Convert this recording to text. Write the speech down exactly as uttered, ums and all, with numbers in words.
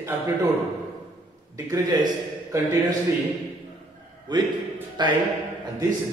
Amplitude decreases continuously with time and this.